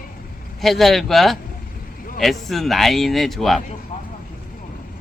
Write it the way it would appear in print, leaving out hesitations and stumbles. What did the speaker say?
페달과 S9의 조합.